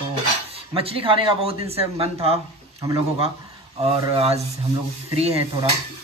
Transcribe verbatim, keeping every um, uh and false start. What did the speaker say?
तो मछली खाने का बहुत दिन से मन था हम लोगों का, और आज हम लोग फ्री हैं थोड़ा।